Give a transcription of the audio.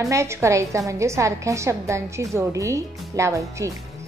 Match करायचा, म्हणजे सारख्या शब्दांची जोडी लावायची.